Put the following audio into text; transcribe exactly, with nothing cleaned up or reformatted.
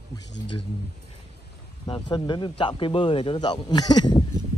Làm sân đến chạm cây bơ này cho nó rộng.